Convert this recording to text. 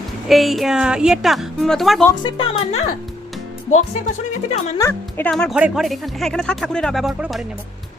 এই ইয়েরটা তোমার বক্সেরটা আমার না, বক্সের কসুরি মেথিটা আমার না, এটা আমার ঘরের এখানে, হ্যাঁ এখানে থাক, ঠাকুরের ব্যবহার করে ঘরে নেবো।